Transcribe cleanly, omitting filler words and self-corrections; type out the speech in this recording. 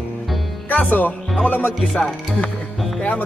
Kaso, ako lang mag-isa. Kaya.